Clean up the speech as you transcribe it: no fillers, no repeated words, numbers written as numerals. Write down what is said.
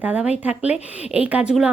দাদাভাই থাকলে এই কাজগুলো।